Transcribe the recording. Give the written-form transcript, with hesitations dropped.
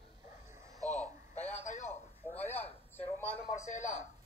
Oh, kaya kayo, kung ayan, si Romano Marcela,